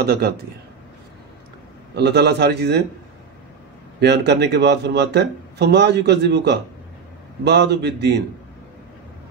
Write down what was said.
कर दिया। अल्लाह ताला सारी चीज़ें बयान करने के बाद फरमाता है फमा युकज़्ज़िबुका बाद बिद्दीन।